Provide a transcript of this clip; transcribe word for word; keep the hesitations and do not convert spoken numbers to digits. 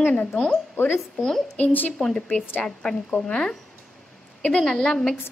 வதங்கினதும் ஒரு ஸ்பூன் இஞ்சி பூண்டு பேஸ்ட் ஆட் பண்ணிக்கோங்க. இதை நல்லா மிக்ஸ்.